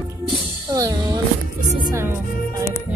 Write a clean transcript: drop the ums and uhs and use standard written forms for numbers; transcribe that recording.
Hello everyone, this is Time 5 here.